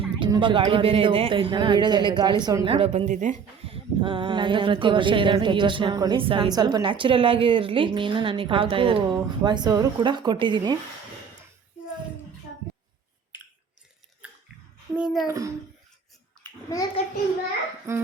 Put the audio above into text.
ತುಂಬ ಗಾಳಿ ಬೇರೆ ಇದೆ, ವಿಡಿಯೋದಲ್ಲಿ ಗಾಳಿ ಸೌಂಡ್ ಕೂಡ ಬಂದಿದೆ. ಇಲ್ಲಾಂದ್ರೆ ಪ್ರತಿ ವರ್ಷ ಇರೋದು, ಈ ವರ್ಷ ಮಾಡ್ಕೊಳ್ಳಿ. ನಾನು ಸ್ವಲ್ಪ ನ್ಯಾಚುರಲ್ ಆಗಿ ಇರಲಿ ಮೀನು ನನಗೆ ಕಟ್ತಾ ಹಾಗೂ ವಾಯ್ಸ್ ಅವರು ಕೂಡ ಕೊಟ್ಟಿದ್ದೀನಿ. ಮೀನು ಕಟ್ಟಿಲ್ವಾ?